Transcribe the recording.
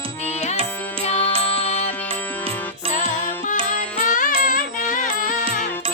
ती असू द्यावी समाधान.